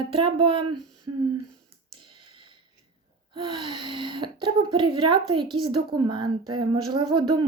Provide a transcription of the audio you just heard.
Треба перевіряти якісь документи, можливо,